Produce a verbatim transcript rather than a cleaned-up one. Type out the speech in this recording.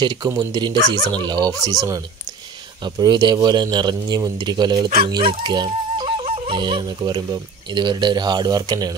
ശരിക്കും മുന്തിരിന്റെ സീസണല്ല, ഓഫ് സീസണാണ്. അപ്പോഴും ഇതേപോലെ നിറഞ്ഞ് മുന്തിരി കൊലകൾ തൂങ്ങി നിൽക്കുക എന്നൊക്കെ പറയുമ്പം ഇതുവരുടെ ഒരു ഹാർഡ് വർക്ക് തന്നെയാണ്.